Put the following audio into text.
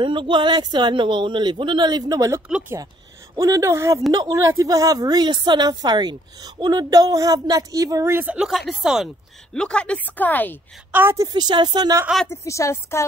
You no go like so I know where you live. You don't live nowhere. Look here. You don't have no, you not even have real sun and foreign. You don't have not even real sun. Look at the sun. Look at the sky. Artificial sun and artificial sky.